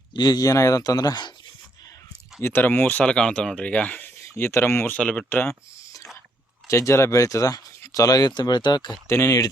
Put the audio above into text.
ಈಗ ಏನಾಗಿದೆ ಅಂತಂದ್ರೆ ಈ ಥರ ಮೂರು ಸಾಲ ಕಾಣ್ತಾವೆ ನೋಡ್ರಿ. ಈಗ ಈ ಥರ ಮೂರು ಸಾಲ ಬಿಟ್ರೆ ಸಜ್ಜೆಲ್ಲ ಬೆಳೀತದ, ಚಲೋ ಆಗಿತ್ತು ಬೆಳೀತದ, ತೆನೆ ಹಿಡಿತದ.